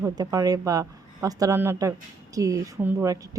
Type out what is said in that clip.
হতে পারে বা পাস্তা রান্নাটা কি সুন্দর একটা।